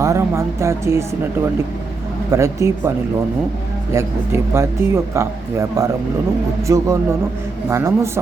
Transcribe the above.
వారం అంతా చేసినటువంటి ప్రతి పనిలోనూ, లేకపోతే ప్రతి ఒక్క వ్యాపారంలోనూ, ఉద్యోగంలోనూ మనము.